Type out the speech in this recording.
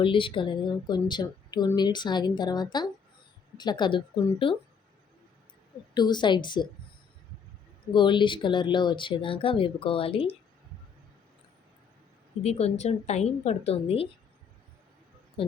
Goldish colour కొంచెం 2 minutes ఆగిన తర్వాత ఇట్లా కదుపుకుంటూ 2 సైడ్స్ గోల్డిష్ కలర్లో వచ్చేదాకా వేపుకోవాలి. ఇది కొంచెం టైం పడుతుంది.